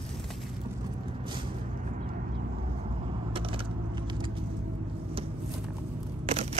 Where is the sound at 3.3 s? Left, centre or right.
Centre.